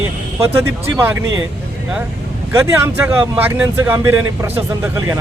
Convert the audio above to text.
आहे, पथदीपची मागणी आहे. कधी आमच्या मागण्यांचं गांभीर्याने प्रशासन दखल घेणार?